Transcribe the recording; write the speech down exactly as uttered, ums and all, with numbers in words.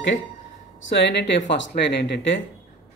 Okay, so ఏంటంటే first line ఏంటంటే.